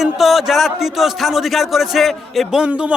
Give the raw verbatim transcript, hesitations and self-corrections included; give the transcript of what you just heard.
কিন্তু যারা তৃতীয় স্থান অধিকার করেছে এই বন্ধু।